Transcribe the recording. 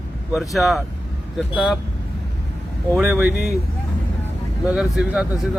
वर्षा जगताप, ओवळे वहिनी नगरसेविका, तसेच.